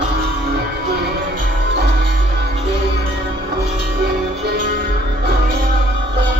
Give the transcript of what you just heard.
(no speech)